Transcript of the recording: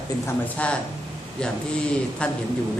เป็นธรรมชาติอย่างที่ท่านเห็นอยู่